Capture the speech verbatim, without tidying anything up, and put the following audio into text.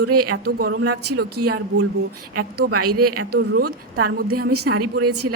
এত গরম লাগছিল কি আর বলবো, এক তো বাইরে এত রোদ, তার মধ্যে আমি শাড়ি পরেছিলাম।